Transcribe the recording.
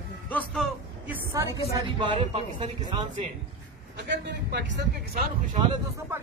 दोस्तों, ये सारी की सारी बहारें पाकिस्तानी किसान से हैं। अगर मेरे पाकिस्तान के किसान खुशहाल है दोस्तों।